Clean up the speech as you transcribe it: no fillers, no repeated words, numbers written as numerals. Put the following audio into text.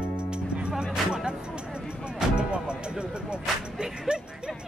You found it one. That's so heavy.